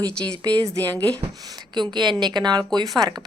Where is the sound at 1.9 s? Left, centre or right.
Right.